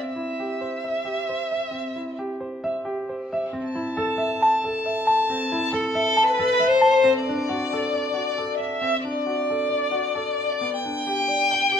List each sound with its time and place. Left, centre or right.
4.1 s music: right
5.9 s violin: centre
11.2 s music: centre